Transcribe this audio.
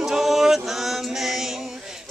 O'er the main.